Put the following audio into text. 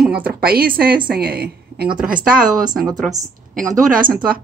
En otros países, en otros estados, en Honduras, en todas.